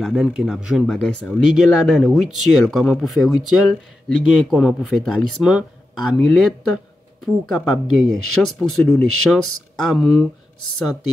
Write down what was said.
Ladann ke n ap jwenn bagay sa yo. Li gen ladann rityèl, kòman pou fè rityèl, li gen kòman pou fè talisman, amilèt, pou kapab genyen chans pou se donner chance, amour, santé.